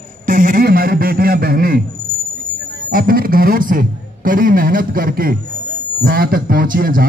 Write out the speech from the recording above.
तो यही हमारी बेटियां बहनें अपने घरों से कड़ी मेहनत करके वहां तक पहुंची हैं जहां।